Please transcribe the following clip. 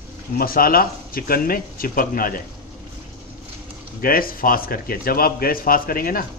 मसाला chicken में चिपक ना जाए। गैस फास्ट करके, जब आप गैस फास्ट करेंगे ना।